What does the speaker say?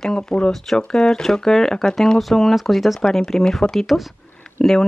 Tengo puros choker, choker. Acá tengo son unas cositas para imprimir fotitos de un